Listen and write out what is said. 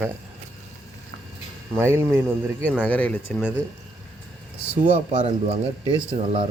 மயில் மீன் வந்திருக்கு. நகரையில் சின்னது. சுவா பாரண்டுவாங்க. டேஸ்ட்டு நல்லாயிருக்கும்.